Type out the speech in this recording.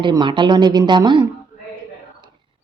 మాటల్లోనే విందామా?